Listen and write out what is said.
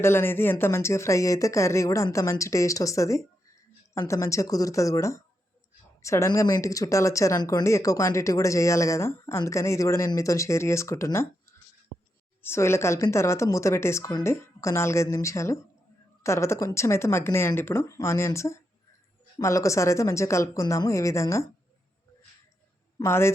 అనేది ఎంత మంచిగా ఫ్రై అయితే కర్రీ కూడా అంత మంచి టేస్ట్ వస్తుంది, అంత మంచిగా కుదురుతుంది కూడా. సడన్గా మీ ఇంటికి చుట్టాలు వచ్చారనుకోండి, ఎక్కువ క్వాంటిటీ కూడా చేయాలి కదా, అందుకని ఇది కూడా నేను మీతో షేర్ చేసుకుంటున్నా. సో ఇలా కలిపిన తర్వాత మూత పెట్టేసుకోండి ఒక 4-5 నిమిషాలు. తర్వాత కొంచెం అయితే మగ్గినాయండి ఇప్పుడు ఆనియన్స్. మళ్ళీ ఒకసారి అయితే మంచిగా కలుపుకుందాము ఈ విధంగా. మాదైతే.